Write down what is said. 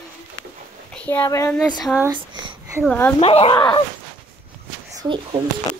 Yeah, we're in this house. I love my house. Sweet home, sweet.